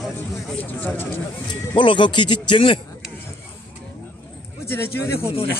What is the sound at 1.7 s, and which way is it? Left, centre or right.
Speech, left.